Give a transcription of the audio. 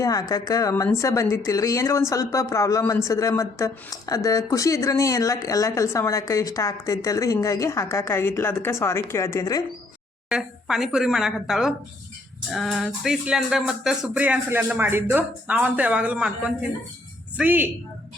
ಹಾಕಕ್ಕೆ ಮನ್ಸ ಬಂದಿತ್ತಿಲ್ಲ ರೀ. ಏನಾರ ಒಂದು ಸ್ವಲ್ಪ ಪ್ರಾಬ್ಲಮ್ ಅನ್ಸಿದ್ರೆ ಮತ್ತು ಅದು ಖುಷಿ ಇದ್ರೇ ಎಲ್ಲ ಎಲ್ಲ ಕೆಲಸ ಮಾಡೋಕೆ ಇಷ್ಟ ಆಗ್ತೈತೆ ಅಲ್ರಿ. ಹಿಂಗಾಗಿ ಹಾಕಕ್ಕಾಗಿತ್ತಿಲ್ಲ, ಅದಕ್ಕೆ ಸಾರಿ ಕೇಳ್ತೀನಿ ರೀ. ಪಾನಿಪುರಿ ಮಾಡಾಕತ್ತಾಳು. ಶ್ರೀ ಸಲಿಂದ ಮತ್ತು ಸುಪ್ರಿಯಾನ್ ಸಲಿಂದ ಮಾಡಿದ್ದು. ನಾವಂತೂ ಯಾವಾಗಲೂ ಮಾಡ್ಕೊತೀನಿ. ಶ್ರೀ.